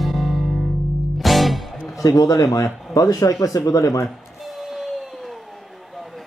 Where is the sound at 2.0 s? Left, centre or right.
Left.